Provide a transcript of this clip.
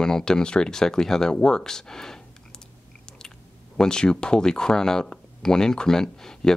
And I'll demonstrate exactly how that works. Once you pull the crown out one increment, you have